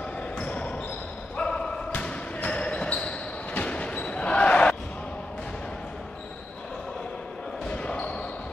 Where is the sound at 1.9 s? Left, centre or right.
Left.